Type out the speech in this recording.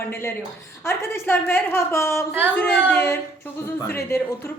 Neler yok. Arkadaşlar merhaba. Uzun Hello. süredir, çok uzun süredir oturup